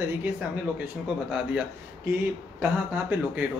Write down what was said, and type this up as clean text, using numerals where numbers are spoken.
तरीके से हमने लोकेशन को बता दिया कि कहाँ कहाँ पे लोकेट।